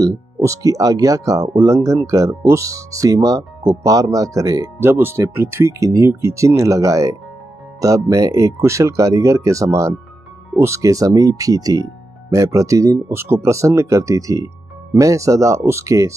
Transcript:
उसकी आज्ञा का उल्लंघन कर उस सीमा को पार ना करे। जब उसने पृथ्वी की नींव की चिन्ह लगाए, तब मैं एक कुशल कारीगर के समान उसके समीप ही थी। मैं प्रतिदिन उसको प्रसन्न करती थी। मैं सदा उसके